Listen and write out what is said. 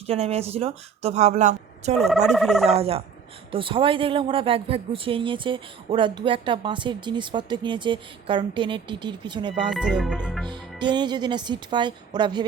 নেমে এসেছিলো। তো ভাবলাম চলো বাড়ি ফিরে যাওয়া যাক। তো সবাই দেখলাম ওরা ব্যাগ ফ্যাগ গুছিয়ে নিয়েছে, ওরা দু একটা বাঁশের জিনিসপত্র কিনেছে, কারণ ট্রেনের টিটির পিছনে বাঁশ দেবে বলে। ট্রেনে যদি না সিট পায় ওরা ভেবে।